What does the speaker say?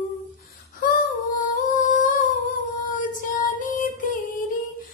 हो जाने तेरी।